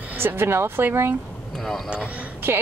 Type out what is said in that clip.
Is it vanilla flavoring? I don't know. Okay,